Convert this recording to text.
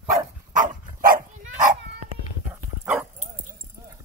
Good night, Daddy.